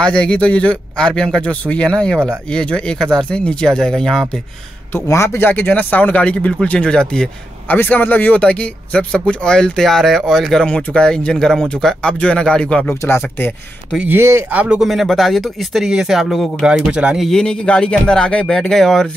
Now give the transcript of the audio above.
आ जाएगी तो ये जो RPM का जो सुई है ना, ये वाला, ये जो 1000 से नीचे आ जाएगा यहाँ पे। तो वहाँ पे जाके जो है ना साउंड गाड़ी की बिल्कुल चेंज हो जाती है। अब इसका मतलब ये होता है कि जब सब कुछ ऑयल तैयार है, ऑयल गर्म हो चुका है, इंजन गर्म हो चुका है, अब जो है ना गाड़ी को आप लोग चला सकते हैं। तो ये आप लोगों को मैंने बता दिया। तो इस तरीके से आप लोगों को गाड़ी को चलानी है, ये नहीं कि गाड़ी के अंदर आ गए बैठ गए और।